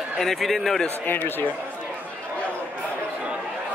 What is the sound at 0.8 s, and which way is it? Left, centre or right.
Speech, left.